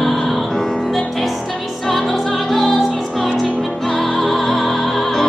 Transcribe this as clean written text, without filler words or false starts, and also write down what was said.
The descamisados are those he's marching with now.